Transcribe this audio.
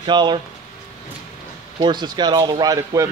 Color. Of course, it's got all the right equipment.